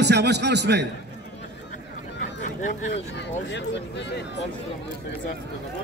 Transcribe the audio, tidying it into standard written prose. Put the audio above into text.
Boshqa olishmaydi.